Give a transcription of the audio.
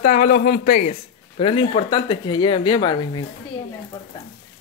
Solo son pegues. Pero es lo importante es que se lleven bien, Barbie. Sí, es lo importante.